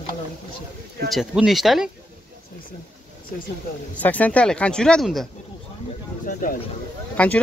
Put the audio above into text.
Pechat. Bu nechtalik? 80 talik. Qancha yuradi bunda? Qancha?